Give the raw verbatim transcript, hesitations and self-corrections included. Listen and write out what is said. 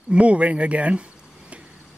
moving again.